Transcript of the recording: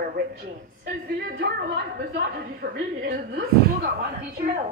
Ripped jeans. It's the internalized misogyny for me. Does this school got one teacher? No.